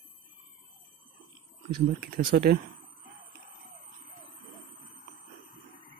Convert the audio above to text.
Oke sahabat, kita shot ya.